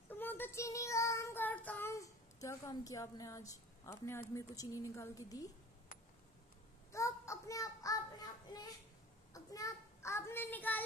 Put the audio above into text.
तो मैं तो चीनी का काम करता हूँ। क्या काम किया आपने आज? आपने आज मेरे को चीनी निकाल के दी? तो आप अपने आप आपने अपने आप आपने निकाल।